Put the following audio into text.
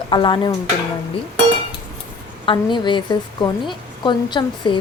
అలానే ఉంటుందండి. అన్నీ వేసేసుకొని కొంచెం సేపు.